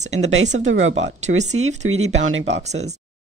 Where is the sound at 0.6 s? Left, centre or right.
Right.